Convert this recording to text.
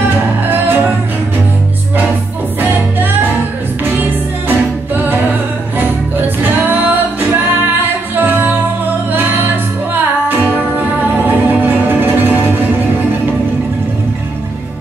Is ruffle feathers, December, 'cause love drives all of us wild.